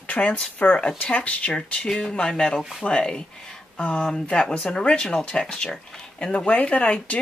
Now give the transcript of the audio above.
Transfer a texture to my metal clay that was an original texture. And the way that I do